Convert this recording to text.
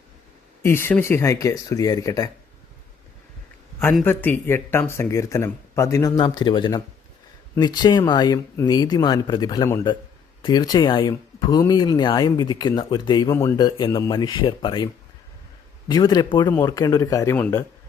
ഈശോമിശിഹായ്ക്ക് സ്തുതിയായിരിക്കട്ടെ. 58-ാം സങ്കീർത്തനം 11-ാം തിരുവചനം. നിശ്ചയമായും നീതിമാൻ പ്രതിഫലമുണ്ട്, തീർച്ചയായും ഭൂമിയിൽ ന്യായം വിധിക്കുന്ന ഒരു ദൈവമുണ്ട് എന്ന് മനുഷ്യർ പറയും. ജീവിതത്തിൽ എപ്പോഴും ഓർക്കേണ്ട ഒരു കാര്യമുണ്ട്.